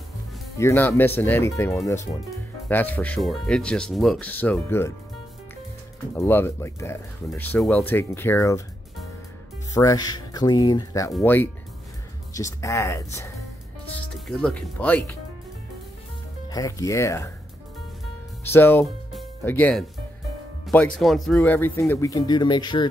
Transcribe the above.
You're not missing anything on this one. That's for sure. It just looks so good. I love it like that when they're so well taken care of. Fresh, clean, that white just adds. It's just a good looking bike. Heck yeah. So, again, bike's gone through everything that we can do to make sure.